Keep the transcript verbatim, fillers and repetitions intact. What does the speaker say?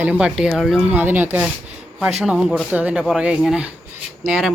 പട്ടികളും അതിനൊക്കെ ഭക്ഷണവും കൊടുത്ത് അതിന്റെ പുറകെ ഇങ്ങനെ നേരം.